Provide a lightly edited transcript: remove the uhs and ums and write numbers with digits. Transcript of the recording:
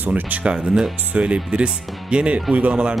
Sonuç çıkardığını söyleyebiliriz. Yeni uygulamalar.